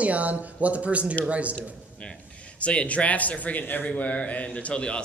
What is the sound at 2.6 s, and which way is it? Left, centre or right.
Speech, left.